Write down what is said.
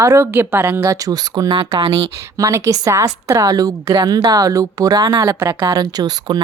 ఆరోగ్యపరంగా చూసుకున్నా కానీ, మనకి శాస్త్రాలు, గ్రంథాలు, పురాణాల ప్రకారం చూసుకున్నా.